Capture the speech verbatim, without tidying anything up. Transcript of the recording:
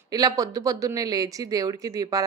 ఇలా పొద్దు పొద్దున్నే లేచి దేవుడికి దీపారాధన.